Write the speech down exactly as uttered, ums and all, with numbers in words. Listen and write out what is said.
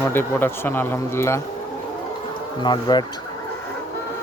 মোটামুটি প্রোডাকশন আলহামদুলিল্লাহ, not bad.